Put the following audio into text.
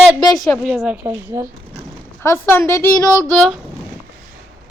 Evet, 5 yapacağız arkadaşlar. Hasan, dediğin oldu.